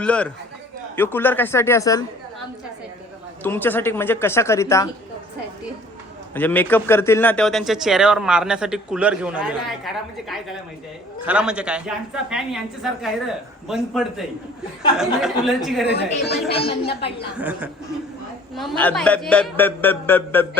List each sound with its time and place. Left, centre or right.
0.0 s a man's voice: centre
3.4 s speech: centre
6.3 s speech: centre
15.9 s speech: left
16.5 s speech: centre
17.3 s speech: centre